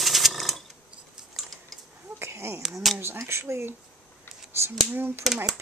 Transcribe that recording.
Okay, and then there's actually some room for my